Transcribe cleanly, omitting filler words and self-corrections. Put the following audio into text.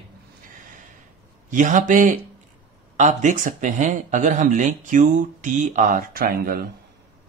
यहां पे आप देख सकते हैं, अगर हम लें QTR triangle.